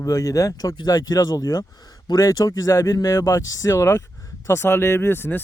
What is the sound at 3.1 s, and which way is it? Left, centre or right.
A man's voice, left.